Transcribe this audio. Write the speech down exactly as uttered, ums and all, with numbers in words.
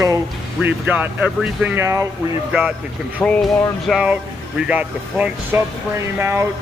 So we've got everything out. We've got the control arms out. We got the front subframe out.